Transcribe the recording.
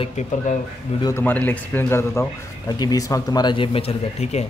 एक पेपर का वीडियो तुम्हारे लिए एक्सप्लेन कर देता हूँ ताकि 20 मार्क तुम्हारा जेब में चल जाए, ठीक है।